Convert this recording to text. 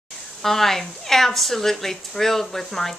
I'm absolutely thrilled with my